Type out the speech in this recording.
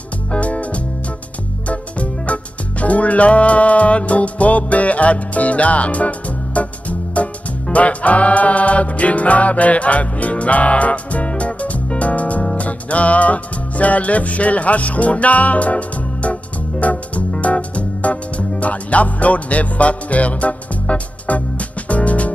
כולנו פה בעד גינה. בעד גינה, בעד גינה. גינה זה הלב של השכונה, עליו לא נוותר.